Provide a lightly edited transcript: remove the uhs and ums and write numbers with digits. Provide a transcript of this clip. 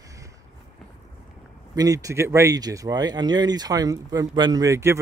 We need to get wages, right? And the only time when we're given